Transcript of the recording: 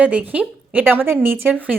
দেখি, এটা আমাদের নিচের ফ্রিজ।